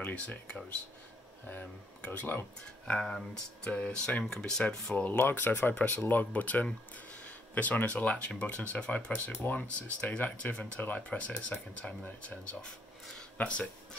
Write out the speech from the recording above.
Release it, it goes low. And the same can be said for log. So if I press a log button, this one is a latching button, so if I press it once, it stays active until I press it a second time and then it turns off. That's it.